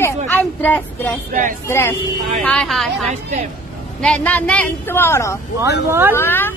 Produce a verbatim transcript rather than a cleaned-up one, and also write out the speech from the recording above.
I'm dress, dress, dress, dress. Hi, hi, hi. Next time. Ne, na, ne, tomorrow. All wall?